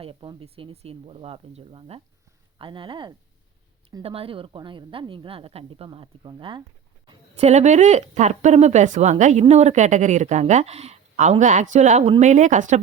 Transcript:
எப்பவும் பிஸின்னு சீன் போடுவா அப்படின்னு சொல்லுவாங்க. அதனால் இந்த மாதிரி ஒரு குணம் இருந்தால் நீங்களும் அதை கண்டிப்பாக மாற்றிக்கோங்க. சில பேர் தற்பெருமை பேசுவாங்க. இன்னொரு கேட்டகரி இருக்காங்க. அவங்க ஆக்சுவலாக உண்மையிலேயே.